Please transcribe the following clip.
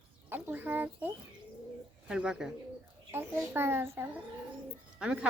এক ভালো আছে। ফেলবা কে? একদিন ভালো আছে। আমি।